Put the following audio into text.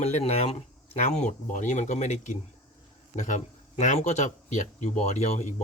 มันเล่นน้ำน้ำหมดบ่อนี้มันก็ไม่ได้กิน นะครับ น้ำก็จะเปียกอยู่บ่อเดียวอีก